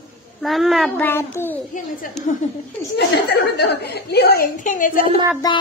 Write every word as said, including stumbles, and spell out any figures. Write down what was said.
Mama Bati. Mama.